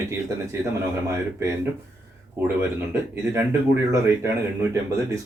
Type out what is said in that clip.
Material തന്നെ ചെയ്ത മനോഹരമായ ഒരു പാൻറ്റും കൂടെ വരുന്നുണ്ട്. ഇത് രണ്ടും കൂടിയുള്ള റേറ്റാണ് 850.